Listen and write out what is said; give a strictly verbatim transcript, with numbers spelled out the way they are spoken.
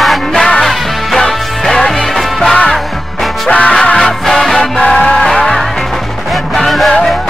Now you're satisfied. Try some of mine. And I love.